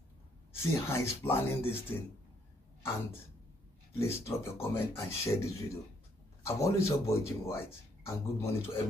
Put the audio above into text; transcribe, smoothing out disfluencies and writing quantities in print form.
See how he's planning this thing. And please drop your comment and share this video. I'm always your boy Jimmy White, and good morning to everyone.